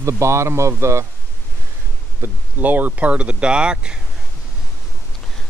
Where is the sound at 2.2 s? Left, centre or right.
Right; by 3.9 s centre.